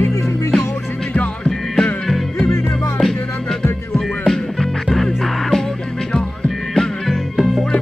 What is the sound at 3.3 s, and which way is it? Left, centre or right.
Music, centre.